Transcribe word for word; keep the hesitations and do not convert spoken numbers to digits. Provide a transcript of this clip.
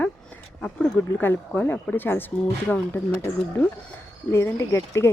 అప్పుడు గుడ్లు కలుపుకోవాలి. అప్పుడు చాలా స్మూత్గా ఉంటుంది అన్నమాట గుడ్డు, లేదంటే గట్టిగా.